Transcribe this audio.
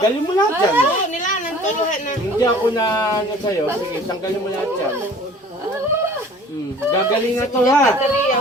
Tanggalin mo lahat yan. Oo, nila, nantuluhan na. Hindi ako na ano sa'yo. Sige, tanggalin mo lahat yan. Gagaling na to ha.